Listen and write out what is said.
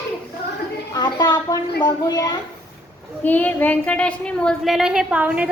आता आपण बघूया की व्यंकटेशने मोजलेलं हे 1.75.